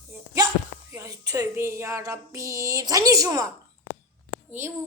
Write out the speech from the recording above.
Ya tövbe ya Rabbim. Sen ne işin var? Niye bu?